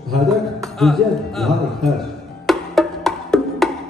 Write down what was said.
هذاك deuxième هاي خارج.